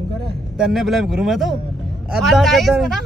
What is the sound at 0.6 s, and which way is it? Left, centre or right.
Speech, centre.